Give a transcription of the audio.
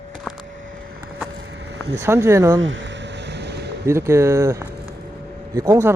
이 산지에는 이렇게 공사를.